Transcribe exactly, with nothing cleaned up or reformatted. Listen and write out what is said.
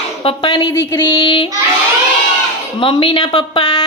પપ્પાની દીકરી, મમ્મીના પપ્પા.